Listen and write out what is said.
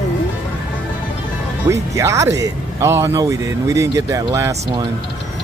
We got it. Oh, no, we didn't. We didn't get that last one.